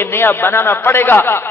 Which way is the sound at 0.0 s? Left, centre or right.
Left.